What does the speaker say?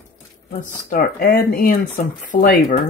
Let's start adding in some flavor.